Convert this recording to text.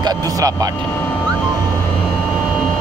का दूसरा पार्ट है।